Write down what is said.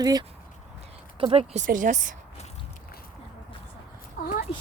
Bir köpek göstereceğiz. Aha.